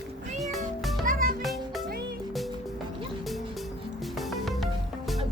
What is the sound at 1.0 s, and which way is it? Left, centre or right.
Music, right.